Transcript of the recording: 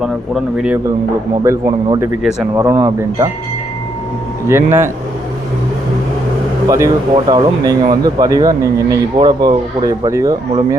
உடனுக்குடன் வீடியோக்கள் உங்களுக்கு மொபைல் ஃபோனுக்கு நோட்டிஃபிகேஷன் வரணும் அப்படின்ட்டா என்ன பதிவு போட்டாலும் நீங்கள் வந்து பதிவை நீங்கள் இன்றைக்கி போட போகக்கூடிய பதிவை முழுமையாக.